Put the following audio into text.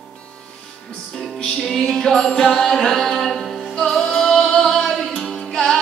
Szükség határán.